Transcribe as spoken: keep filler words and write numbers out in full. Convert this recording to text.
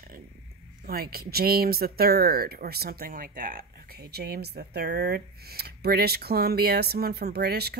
Like James the Third or something like that. Okay, James the Third. British Columbia, someone from British